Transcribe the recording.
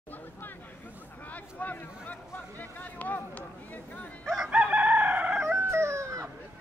Hai cu oameni, hai cu oameni, fiecare om, fiecare.